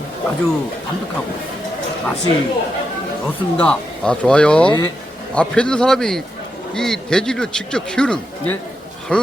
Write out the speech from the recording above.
아주 담백하고 맛이 좋습니다. 아, 좋아요. 예. 앞에 있는 사람이 이 돼지를 직접 키우는 예.